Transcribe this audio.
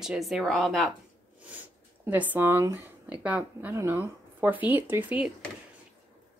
They were all about this long, like about, I don't know, 4 feet, 3 feet.